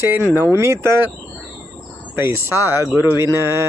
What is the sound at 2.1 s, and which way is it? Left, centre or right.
Speech, right.